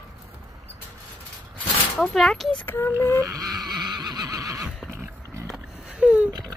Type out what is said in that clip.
Oh, Blackie's coming.